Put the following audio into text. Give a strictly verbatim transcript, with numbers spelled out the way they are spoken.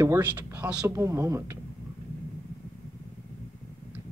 The worst possible moment.